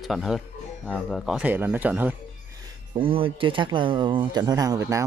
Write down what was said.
Chuẩn hơn, và có thể là nó chuẩn hơn, cũng chưa chắc là chuẩn hơn hàng ở Việt Nam.